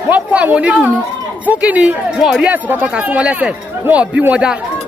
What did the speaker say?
Wọ́n kó àwọn onílù mi fún kí ni? Wọn ò rí ẹ̀sùn kankan kà sí wọn lẹ́sẹ̀, wọn ò bí wọn dá.